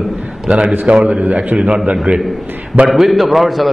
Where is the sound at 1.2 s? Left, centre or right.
Right.